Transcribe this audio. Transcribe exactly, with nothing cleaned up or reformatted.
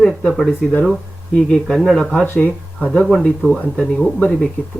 ವ್ಯಕ್ತಪಡಿಸಿದರು. ಹೀಗೆ ಕನ್ನಡ ಭಾಷೆ ಹದಗೊಂಡಿತು ಅಂತ ನೀವು ಬರಿಬೇಕಿತ್ತು.